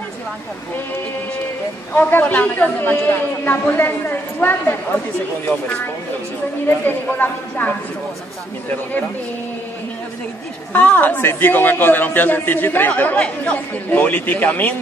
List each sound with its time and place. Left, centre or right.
2.0 s a man's voice: left
6.7 s a man's voice: left
10.7 s a man's voice: left